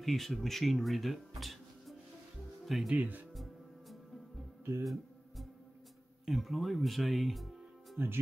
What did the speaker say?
Piece of machinery that they did employ was a